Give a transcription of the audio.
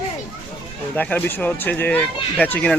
তো দেখার বিষয় হচ্ছে যে বেচে কিনা।